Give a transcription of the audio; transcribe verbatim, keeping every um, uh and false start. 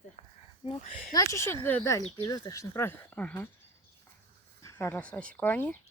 Ну. Значить, ще далі піду, так що правильно. Ага. Зараз ось коні.